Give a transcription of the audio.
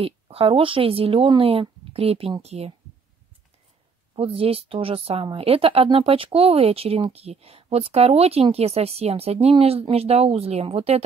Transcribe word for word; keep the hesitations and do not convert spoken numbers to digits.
Хорошие, зеленые, крепенькие. Вот здесь то же самое. Это однопочковые черенки. Вот с коротенькие совсем, с одним междоузлием. Вот это.